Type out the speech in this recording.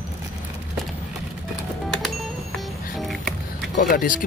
Kok gak di skip?